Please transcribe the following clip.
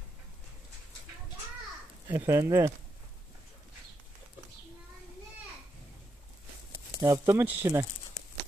Efendim. Yaptı mı çişini?